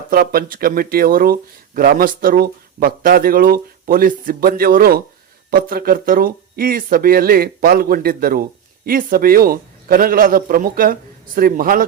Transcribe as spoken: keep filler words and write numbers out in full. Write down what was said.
ಜಾತ್ರಾ ಪಂಚ್ ಕಮಿಟಿಯವರು, ಗ್ರಾಮಸ್ಥರು, ಭಕ್ತಾದಿಗಳು, ಪೊಲೀಸ್ ಸಿಬ್ಬಂದಿಯವರು, ಪತ್ರಕರ್ತರು ಈ ಸಭೆಯಲ್ಲಿ ಪಾಲ್ಗೊಂಡಿದ್ದರು. ಈ ಸಭೆಯು ಕನಗಲಾದ ಪ್ರಮುಖ ಶ್ರೀ ಮಹಾಲಕ್ಷ್ಮಿ.